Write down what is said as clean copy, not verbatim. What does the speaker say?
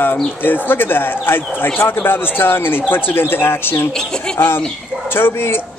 Is look at that. I talk about his tongue and he puts it into action. Toby.